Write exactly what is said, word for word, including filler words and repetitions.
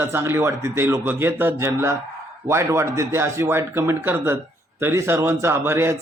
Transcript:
चांगली वाटते ते लोक घेतात, ज्यांना वाईट वाटते ते अशी वाईट कमेंट करतात. तरी सर्वांचा आभारी आहे.